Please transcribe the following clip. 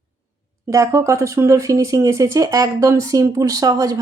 দেখো কত সুন্দর ফিনিশিং এসেছে, একদম সিম্পল সহজ।